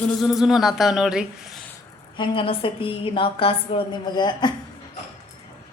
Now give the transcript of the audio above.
ಜುನು ಜುನು ಜುನು ಅನ್ನತ್ತಾವ ನೋಡ್ರಿ. ಹೆಂಗೆ ಅನಿಸ್ತೈತಿ ಈಗ ನಾವು ಕಾಸುಗಳು ನಿಮಗೆ?